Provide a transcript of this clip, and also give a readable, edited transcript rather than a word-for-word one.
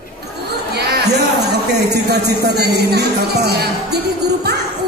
Ya, oke, cita-cita Teh Indi apa? Jadi guru PAUD.